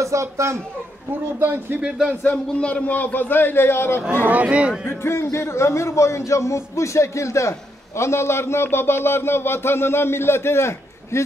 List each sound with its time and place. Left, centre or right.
0.0 s speech: right
1.4 s speech: right
2.5 s a man's voice: centre
2.9 s a man's voice: left
4.3 s speech: right
4.8 s a man's voice: left